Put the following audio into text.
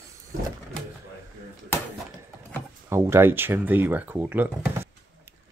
Old HMV record, look.